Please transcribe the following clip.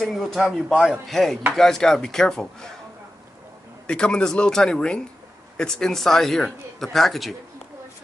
Single time you buy a peg, you guys gotta be careful. They come in this little tiny ring. It's inside here, the packaging.